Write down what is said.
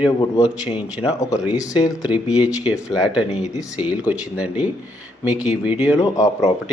Wood work చేయించిన ఒక resale 3 BHK flat అనేది సేల్కి వచ్చిందండి. మీకు ఈ వీడియోలో ఆ ప్రాపర్టీ.